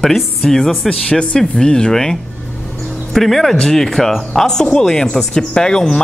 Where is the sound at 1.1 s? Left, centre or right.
Left.